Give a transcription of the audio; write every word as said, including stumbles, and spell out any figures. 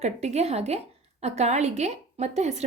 ಕಟ್ಟಿಗೆ ಹಾಗೆ ಆ ಕಾಳಿಗೆ ಮತ್ತು ಹಸಿರು.